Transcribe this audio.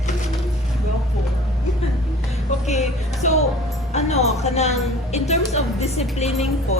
Okay, so ano kanang in terms of disciplining po.